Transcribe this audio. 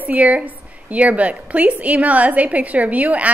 Year's yearbook. Please email us a picture of you.